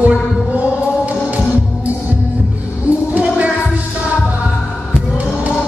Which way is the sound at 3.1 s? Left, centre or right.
Right.